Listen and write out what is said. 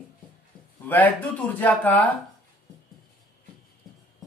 वैद्युत ऊर्जा का।